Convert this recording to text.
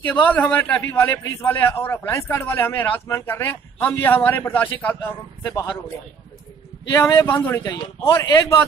के बाद हमारे ट्रैफिक वाले, पुलिस वाले और फ्लाइंग स्क्वाड वाले हमें हरासमेंट कर रहे हैं। हम ये हमारे बर्दाश्त से बाहर हो गए हैं, ये हमें बंद होनी चाहिए। और एक बात।